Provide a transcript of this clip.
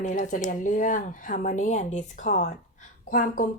วันนี้เราจะเรียนเรื่อง Harmony and Discord ความกลม